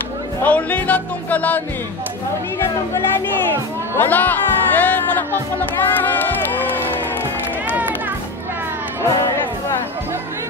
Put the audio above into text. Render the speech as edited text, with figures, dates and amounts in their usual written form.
Paulina Tunggalani. Paulina Tunggalani. Wala. Yeah, palakpak, palakpak. Last one.